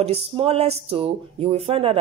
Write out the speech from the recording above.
The smallest toe, you will find out.